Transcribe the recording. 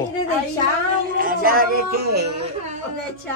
De chavo. De qué. De chavo.